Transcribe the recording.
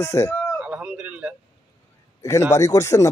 আলহামদুলিল্লাহ। এখানে বাড়ি করছেন না?